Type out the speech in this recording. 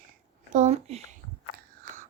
അപ്പോൾ.